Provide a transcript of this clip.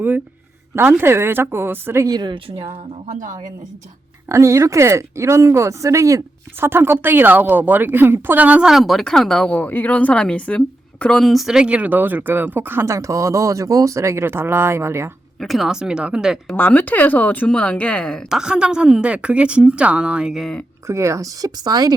나한테 왜 자꾸 쓰레기를 주냐. 나 환장하겠네 진짜. 아니 이렇게 이런 거 쓰레기 사탕 껍데기 나오고 머리 포장한 사람 머리카락 나오고 이런 사람이 있음? 그런 쓰레기를 넣어줄 거면 포카 한 장 더 넣어주고 쓰레기를 달라 이 말이야. 이렇게 나왔습니다. 근데 마뮤테에서 주문한 게 딱 한 장 샀는데 그게 진짜 안 와. 이게 그게 한 14일인가?